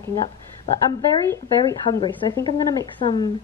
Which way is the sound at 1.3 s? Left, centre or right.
Centre.